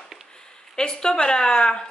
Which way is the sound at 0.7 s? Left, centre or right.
Centre.